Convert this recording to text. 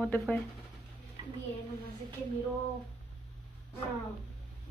¿Cómo te fue? Bien, nomás de que miro.